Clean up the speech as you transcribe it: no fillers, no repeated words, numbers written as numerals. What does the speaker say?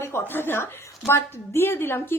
কথা না, বাট দিয়ে দিলাম, কি।